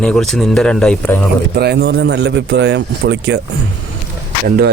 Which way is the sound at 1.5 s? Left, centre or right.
Right.